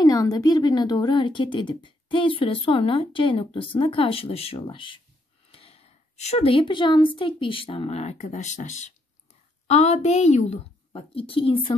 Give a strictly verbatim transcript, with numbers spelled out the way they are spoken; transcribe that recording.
Aynı anda birbirine doğru hareket edip T süre sonra C noktasında karşılaşıyorlar. Şurada yapacağınız tek bir işlem var arkadaşlar. A B yolu. Bak iki insanın